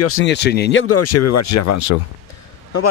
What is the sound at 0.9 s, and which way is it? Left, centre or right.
Speech, left.